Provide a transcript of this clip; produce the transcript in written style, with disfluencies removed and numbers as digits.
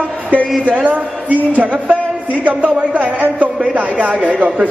記者啦、現場嘅 fans 咁多位都係 M 送俾大家嘅一個。